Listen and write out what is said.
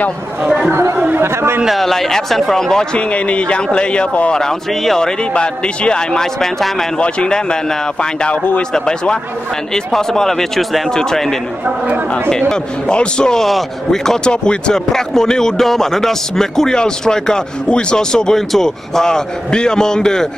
I have been like absent from watching any young player for around 3 years already, but this year I might spend time and watching them and find out who is the best one. And it's possible I will choose them to train with me. Okay. Also, we caught up with Prakmoni Udom, another mercurial striker who is also going to be among the